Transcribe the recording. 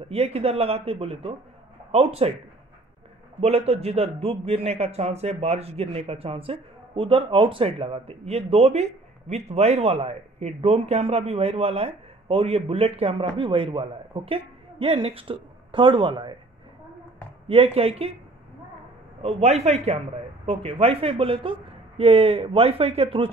ये किधर लगाते बोले तो आउटसाइड, बोले तो जिधर धूप गिरने का चांस है, बारिश गिरने का चांस है, उधर आउटसाइड लगाते। ये दो भी विथ वायर वाला है, ये डोम कैमरा भी वायर वाला है और ये बुलेट कैमरा भी वायर वाला है। ओके, ये नेक्स्ट थर्ड वाला है, ये क्या है कि वाईफाई कैमरा है। ओके, वाईफाई बोले तो ये वाईफाई के थ्रू।